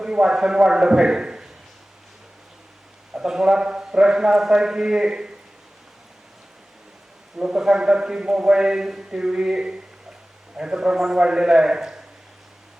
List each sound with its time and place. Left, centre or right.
0.0 s a man's voice: centre
3.2 s a man's voice: centre
7.3 s a man's voice: centre